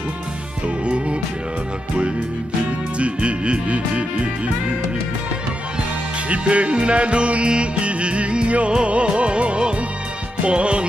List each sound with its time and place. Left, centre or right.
3.0 s music: right
6.2 s music: right